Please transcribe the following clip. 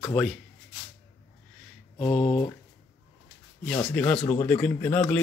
भाई, और यहाँ से देखना शुरू कर, देखो इन पे ना अगले।